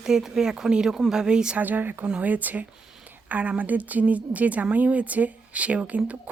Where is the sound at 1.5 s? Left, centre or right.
Right.